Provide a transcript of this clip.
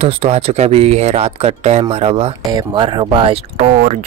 दोस्तों आ चुके हैं, अभी है रात का टाइम। मरहबा मरहबा स्टोर।